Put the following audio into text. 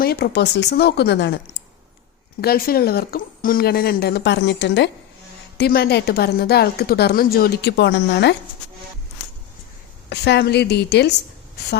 Proposals നോക്കുന്നതാണ്. ഗൾഫിലുള്ളവർക്കും മുൻഗണന ഉണ്ടെന്ന് പറഞ്ഞിട്ടുണ്ട്. ഡിമാൻഡായിട്ട് പറയുന്നത് ആൾക്ക് തുടർന്നും ജോലിക്ക് പോകണമെന്നാണ്. Family details.